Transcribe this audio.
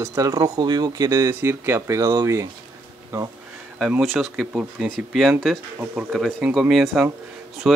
Está el rojo vivo quiere decir que ha pegado bien, ¿no? Hay muchos que por principiantes o porque recién comienzan